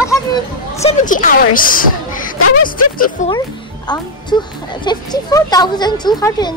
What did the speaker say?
170 hours. That was 54,200.